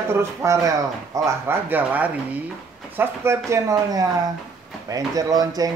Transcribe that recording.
Terus Farel olahraga lari, subscribe channelnya, pencet lonceng.